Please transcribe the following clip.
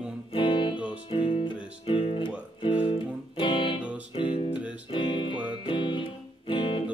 1 y 2 y 3 y 4, 1 y 2 y 3 y 4, y